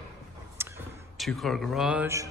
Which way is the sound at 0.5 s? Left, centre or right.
Centre.